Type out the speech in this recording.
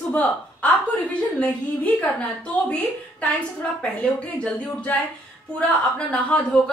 सुबह आपको रिवीजन नहीं भी करना है तो भी टाइम से थोड़ा पहले उठें, जल्दी उठ जाएं, पूरा अपना नहा धोकर।